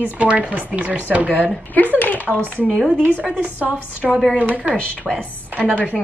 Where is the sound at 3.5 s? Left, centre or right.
Right.